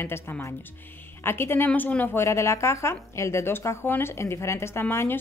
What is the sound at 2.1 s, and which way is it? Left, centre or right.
A woman's voice, left.